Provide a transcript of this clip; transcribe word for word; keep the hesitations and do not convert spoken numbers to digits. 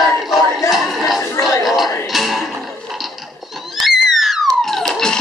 This bitch is really horny.